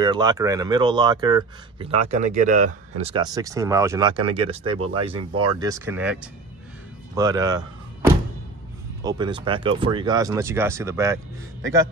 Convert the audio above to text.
Rear locker and a middle locker. You're not gonna get a, and it's got 16 miles, you're not gonna get a stabilizing bar disconnect. But open this back up for you guys and let you guys see the back. They got